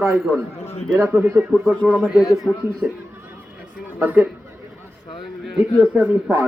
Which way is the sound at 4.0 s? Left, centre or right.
Right.